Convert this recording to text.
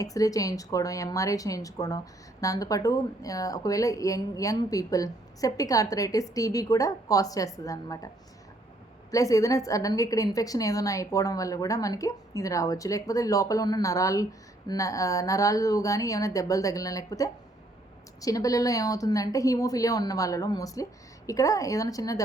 X ray చేయించుకోవడం, MRI చేయించుకోవడం, దాంతోపాటు ఒకవేళ young people septic arthritis, TB కూడా కాజ్ చేస్తుంది అనమాట. ప్లస్ ఏదైనా సడన్గా ఇక్కడ ఇన్ఫెక్షన్ ఏదైనా అయిపోవడం వల్ల కూడా మనకి ఇది రావచ్చు. లేకపోతే లోపల ఉన్న నరాలు కానీ ఏమైనా దెబ్బలు తగిలినా, లేకపోతే చిన్నపిల్లల్లో ఏమవుతుందంటే హీమోఫిలియా ఉన్న వాళ్ళలో మోస్ట్లీ ఇక్కడ ఏదైనా చిన్న